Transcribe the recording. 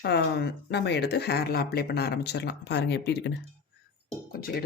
நம்ம எடுத்து ஹேரில் அப்ளை பண்ண ஆரம்பிச்சிடலாம். பாருங்கள் எப்படி இருக்குன்னு. கொஞ்சம் எடுத்து.